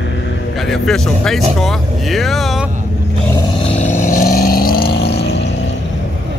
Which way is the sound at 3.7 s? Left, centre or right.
Left.